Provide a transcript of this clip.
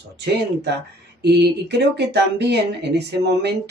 80, y creo que también en ese momento